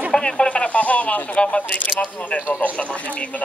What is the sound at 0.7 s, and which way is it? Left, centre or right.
Speech, left.